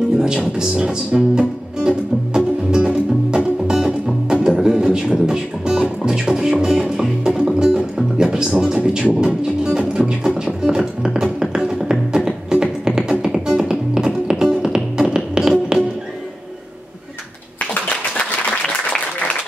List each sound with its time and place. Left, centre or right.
0.2 s music: centre